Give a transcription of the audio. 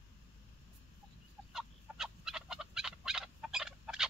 (no speech)